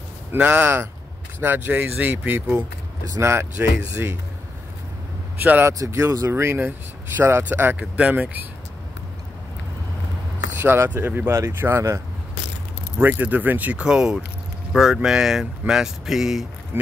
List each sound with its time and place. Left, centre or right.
0.3 s speech: centre
5.4 s speech: right
10.6 s speech: right
13.0 s speech: right; by 16.4 s centre
16.7 s speech: right